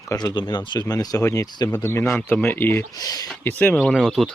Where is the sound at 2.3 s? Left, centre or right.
Left.